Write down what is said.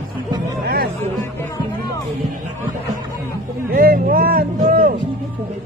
Yes. Game 1, 2.